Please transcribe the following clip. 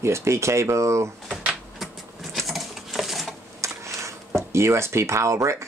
USB cable, USB power brick.